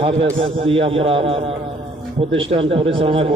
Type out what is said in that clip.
হাফেজ দিয়ে আমরা প্রতিষ্ঠান পরিচালনা।